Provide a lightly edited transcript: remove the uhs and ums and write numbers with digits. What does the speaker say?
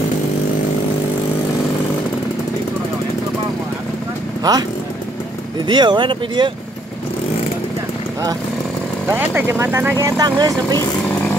Hah? Di dieu we nepi dieu. Ah. Da eta jembatan ge eta geus nepi.